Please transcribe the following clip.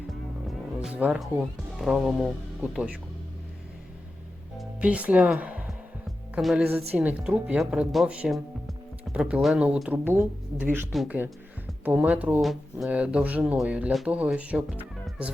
Зверху в правому куточку. Після каналізаційних труб я придбав ще пропіленову трубу, дві штуки по метру довжиною, для того, щоб